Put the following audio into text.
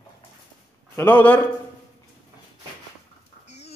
चलो उधर।